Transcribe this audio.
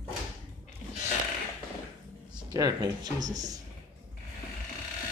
Scared me, Jesus.